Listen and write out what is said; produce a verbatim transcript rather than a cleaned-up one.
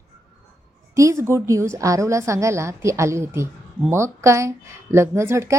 तीच good news आरवला सांगायला ती आली होती. मग काय, लग्न झटक्यात.